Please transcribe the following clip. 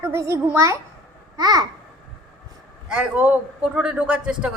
একটু বেশি ঘুমায়। হ্যাঁ, ও কোঠরে ঢোকার চেষ্টা।